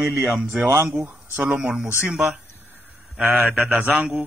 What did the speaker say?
Ya mzee wangu Solomon Musimba, dada zangu.